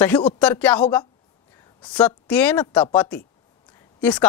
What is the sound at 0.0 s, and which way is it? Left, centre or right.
Speech, centre.